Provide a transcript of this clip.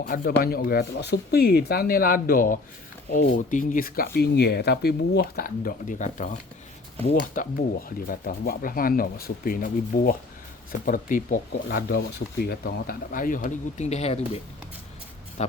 Ado banyok ore kato, "Wak Supi, tane lado. Oh, tinggi sekak pingge, tapi buoh tak dok," dio kato. Buoh tak buoh, dio kato. Wak belah mano Wak Supi nok wi buoh seperti pokok lado Wak Supi kato. Tak dok payoh li, guting dehe tubik.